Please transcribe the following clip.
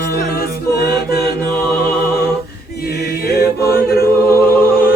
Сплетено її.